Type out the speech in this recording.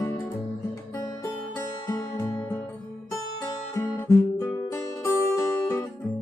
(no speech)